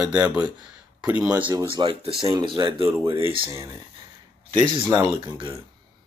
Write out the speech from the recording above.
Like that, but pretty much it was like the same exact deal the way they saying it. This is not looking good.